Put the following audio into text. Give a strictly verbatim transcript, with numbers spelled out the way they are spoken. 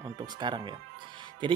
untuk sekarang ya. Jadi.